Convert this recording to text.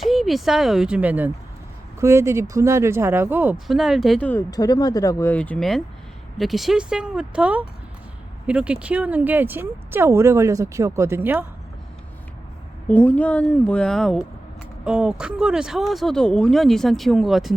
수입이 싸요, 요즘에는. 그 애들이 분할을 잘하고 분할돼도 저렴하더라고요, 요즘엔. 이렇게 실생부터 이렇게 키우는 게 진짜 오래 걸려서 키웠거든요. 5년 뭐야, 큰 거를 사와서도 5년 이상 키운 것 같은데.